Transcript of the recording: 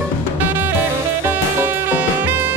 (no speech)